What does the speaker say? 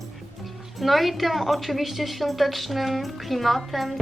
No i tym oczywiście świątecznym klimatem.